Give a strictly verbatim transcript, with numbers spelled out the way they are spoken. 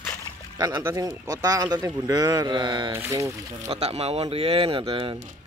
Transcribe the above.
Kan enten sing kotak, enten sing bunder. Nah, sing kotak mawon riyen ngoten.